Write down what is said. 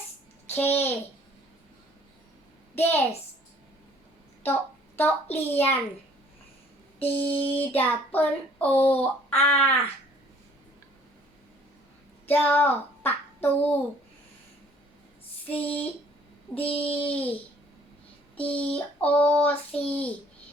K desk โต๊ะโต๊ะเรียน DOOR door ประตู C D D O C.